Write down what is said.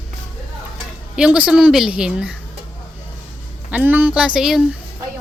Yung gusto mong bilhin. Anong klase yun?